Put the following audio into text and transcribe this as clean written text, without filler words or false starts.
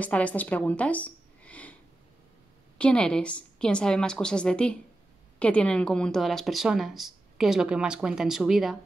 A estas preguntas? ¿Quién eres? ¿Quién sabe más cosas de ti? ¿Qué tienen en común todas las personas? ¿Qué es lo que más cuenta en su vida?